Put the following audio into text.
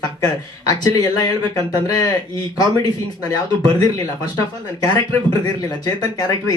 ತಕ್ಕ ಆಕ್ಚುಲಿ ಎಲ್ಲ ಹೇಳ್ಬೇಕಂತಂದ್ರೆ, ಈ ಕಾಮಿಡಿ ಸೀನ್ಸ್ ನಾನು ಯಾವ್ದು ಬರ್ದಿರ್ಲಿಲ್ಲ. First of all ನನ್ನ ಕ್ಯಾರೆಕ್ಟರ್ ಬರ್ದಿರ್ಲಿಲ್ಲ, ಚೇತನ್ ಕ್ಯಾರೆಕ್ಟರ್.